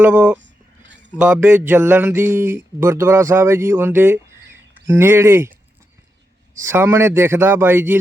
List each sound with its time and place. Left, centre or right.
0.0 s speech: centre
0.3 s a sound: right
1.2 s speech: centre
6.7 s speech: centre